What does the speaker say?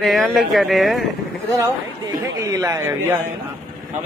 रहे हैं, लोग क्या रहे हैं, इधर आओ। देखे के लिए लाए हैं भैया।